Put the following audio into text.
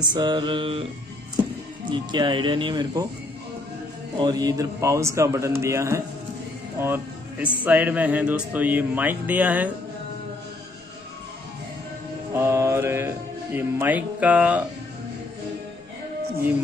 Sir ये क्या idea नहीं है मेरे को। और ये इधर पाउस का बटन दिया है और इस साइड में है दोस्तों ये माइक दिया है और ये माइक का ये।